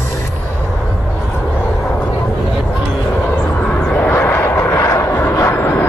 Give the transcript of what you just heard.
(no speech)